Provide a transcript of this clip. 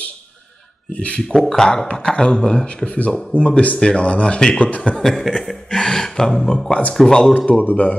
E ficou caro pra caramba, né? Acho que eu fiz alguma besteira lá na alíquota. Tá quase que o valor todo da,